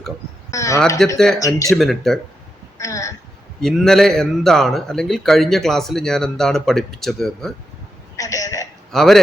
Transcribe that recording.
ആദ്യത്തെ 5 മിനിറ്റ് ഇന്നലെ എന്താണ് അല്ലെങ്കിൽ കഴിഞ്ഞ ക്ലാസ്സിൽ ഞാൻ എന്താണ് പഠിപ്പിച്ചത് എന്ന് അതെ. അവരെ.